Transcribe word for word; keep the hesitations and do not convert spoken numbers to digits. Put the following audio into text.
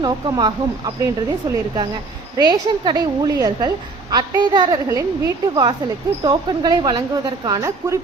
நோக்கமாகும் அப்படின்றதையும் சொல்லியிருக்காங்க. ரேஷன் கடை ஊழியர்கள் அட்டைதாரர்களின் வீட்டு வாசலுக்கு டோக்கன்களை வழங்குவதற்கான குறிப்பிட்ட.